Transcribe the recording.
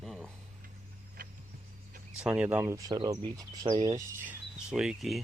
Co nie damy przerobić, przejeść, słoiki.